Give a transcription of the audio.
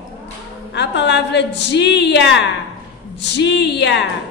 A palavra dia, dia.